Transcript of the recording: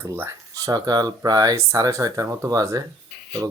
সকাল প্রায় 6:30টার মতো বাজে। তবে।